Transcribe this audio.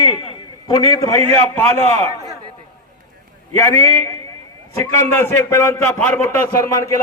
पुनीत भैया बालक यांनी सिकंदर शेख पैलवानचा फार मोठा सन्मान केला.